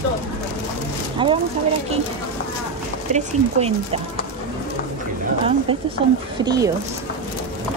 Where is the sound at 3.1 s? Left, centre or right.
Centre.